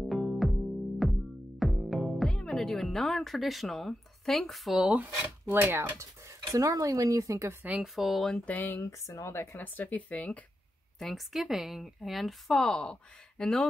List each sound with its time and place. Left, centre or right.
0.1 s music: centre
2.2 s music: centre
2.5 s a woman's voice: centre
5.5 s speech: right
5.9 s speech: right
7.8 s a woman's voice: centre
8.5 s speech: left
9.0 s speech: left
9.6 s speech: left
11.0 s a woman's voice: centre